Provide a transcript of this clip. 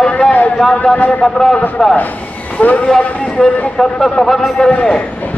है, जान जाने का खतरा हो सकता है। कोई भी यात्री ट्रेन की छत पर सफर नहीं करेंगे।